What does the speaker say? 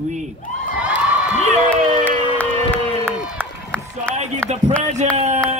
Week. Yay! So I give the present.